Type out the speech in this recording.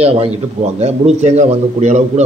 வாங்கிட்டு போவாங்க. முழு தேங்காய் வாங்கக்கூடிய அளவு கூட.